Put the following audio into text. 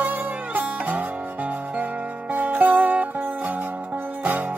(no speech)